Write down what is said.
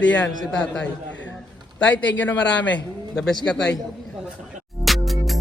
Yan, si tatay. Tay, thank you na marami. The best ka, tay.